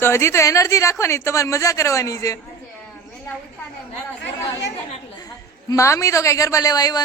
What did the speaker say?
તો હજી તો એનર્જી રાખવાની, તમારે મજા કરવાની છે. મામી તો કઈ ગરબા લેવા આવ્યા.